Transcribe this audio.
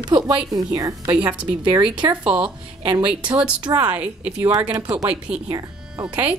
Put white in here, but you have to be very careful and wait till it's dry if you are going to put white paint here, okay?